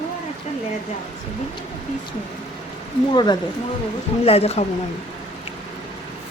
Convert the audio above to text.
আর একটা লেজা আছে, পিস নেই। মুড়োটা দে। মুড়ো দেবো তো? লেজা খাবো না আমি।